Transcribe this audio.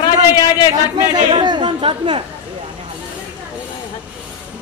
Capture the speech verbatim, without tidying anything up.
आ जाइए, आ जाइए, साथ में आ जाइए। साथ में।